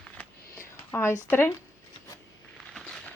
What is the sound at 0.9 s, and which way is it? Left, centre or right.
Speech, left.